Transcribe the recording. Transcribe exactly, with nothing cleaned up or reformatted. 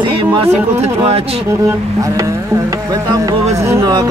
ማሲንቆ ተጫዋች በጣም ጎበዝ ልጅ ነው።